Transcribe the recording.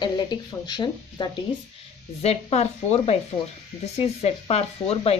Analytic function, that is z power 4 by 4. This is z power 4 by